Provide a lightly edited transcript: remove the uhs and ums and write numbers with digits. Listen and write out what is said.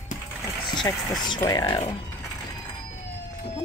Let's check this toy aisle.